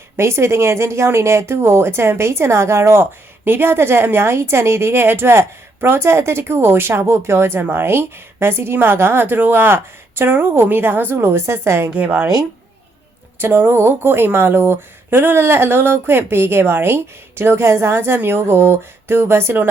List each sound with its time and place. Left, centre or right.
0.2 s speech: right
11.9 s speech: centre
13.4 s speech: right